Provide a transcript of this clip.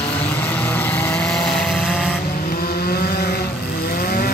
(no speech)